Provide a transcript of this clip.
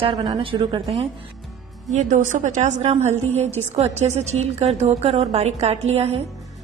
अचार बनाना शुरू करते हैं। ये 250 ग्राम हल्दी है जिसको अच्छे से छील कर, धोकर और बारीक काट लिया है।